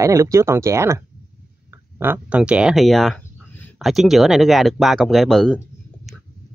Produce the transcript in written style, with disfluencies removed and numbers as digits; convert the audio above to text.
Này lúc trước toàn trẻ nè. Đó, toàn trẻ thì ở chính giữa này nó ra được 3 cọng rễ bự.